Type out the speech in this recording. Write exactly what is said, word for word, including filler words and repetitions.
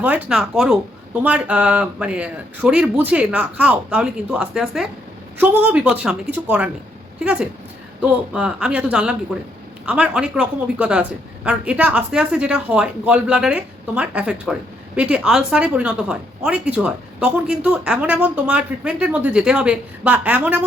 Avoid না করো, তোমার মানে শরীর বুঝে না খাও, তাহলে কিন্তু আস্তে আস্তে সমূহ বিপদ সামনে, কিছু করার নেই, ঠিক আছে? তো আমি এত জানলাম কি করে? আমার অনেক রকম অভিজ্ঞতা আছে। কারণ এটা আস্তে আস্তে যেটা হয়, গল ব্লাডারে তোমার এফেক্ট করে, পেটে আলসারে পরিণত হয়, অনেক কিছু হয়। তখন কিন্তু এমন এমন তোমার ট্রিটমেন্টের মধ্যে যেতে হবে বা এমন এমন।